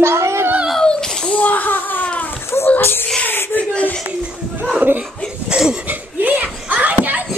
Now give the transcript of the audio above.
Yeah, I got.